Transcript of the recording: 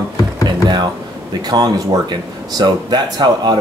And now the Kong is working. So that's how it